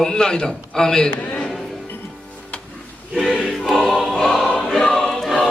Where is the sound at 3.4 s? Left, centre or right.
Centre.